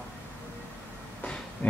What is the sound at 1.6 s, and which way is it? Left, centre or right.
Train, left.